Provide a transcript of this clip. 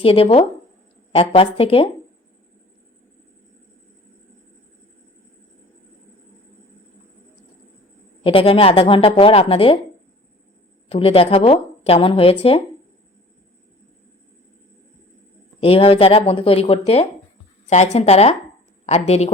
দেব এক পাশ থেকে। এটাকে আমি আধা ঘন্টা পর আপনাদের তুলে দেখাবো কেমন হয়েছে। এইভাবে যারা বোঁদে তৈরি করতে চাইছেন তারা আর দেরি।